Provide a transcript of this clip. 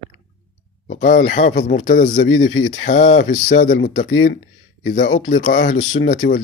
وقال الحافظ مرتضى الزبيدي في إتحاف السادة المتقين: إذا أطلق أهل السنة.